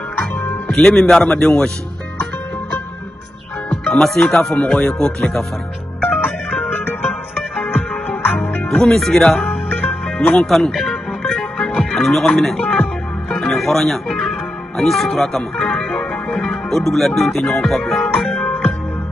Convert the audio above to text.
Tile min bɛ hadamaden wɔsi, a ma se i k'a fɔ mɔgɔw ye ko tile ka farin. Dugu min sigira ɲɔgɔn kanu ani ɲɔgɔn minɛ ani hɔrɔnya ani sutura kama, o duguladenw tɛ ɲɔgɔn kɔ bila.